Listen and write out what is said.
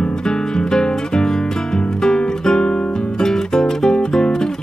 (no speech)